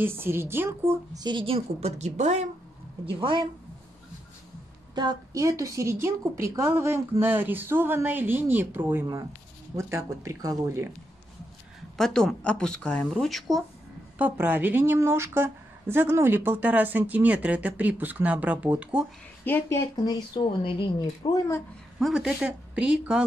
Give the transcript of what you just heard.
Серединку подгибаем, одеваем. Так, и эту серединку прикалываем к нарисованной линии проймы. Вот так вот прикололи. Потом опускаем ручку, поправили немножко, загнули 1,5 сантиметра, это припуск на обработку. И опять к нарисованной линии проймы мы вот это прикалываем.